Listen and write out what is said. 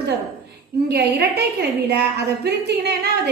தரும். இங்க இரட்டை கிளவியில அதை பிரித்தீங்கன்னா என்ன ஆகுது?